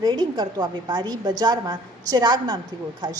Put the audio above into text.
Trading કરતો આ વેપારી બજારમાં ચિરાગ નામથી ઓળખાય.